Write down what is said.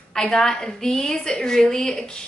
I got these really